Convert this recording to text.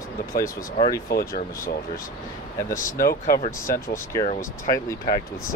The place was already full of German soldiers, and the snow-covered central square was tightly packed with